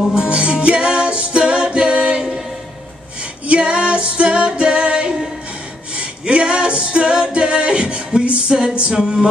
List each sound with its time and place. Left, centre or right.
0.1 s music: right
3.4 s female singing: right
5.9 s a capella: right